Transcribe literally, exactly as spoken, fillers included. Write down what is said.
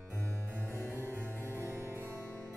(no speech)